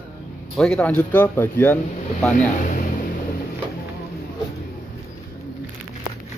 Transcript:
Oke, kita lanjut ke bagian depannya.